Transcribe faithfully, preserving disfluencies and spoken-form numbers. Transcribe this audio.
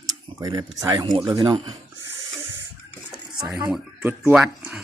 ไปแบบสายโหดเลยพี่น้อง สายโหดจวดจวด